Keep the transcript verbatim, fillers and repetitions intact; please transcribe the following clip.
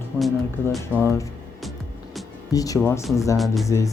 Unutmayın arkadaşlar. İyi ki varsınız değerli izleyiciler.